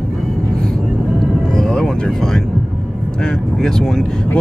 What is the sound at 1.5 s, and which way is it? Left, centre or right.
Vehicle, centre.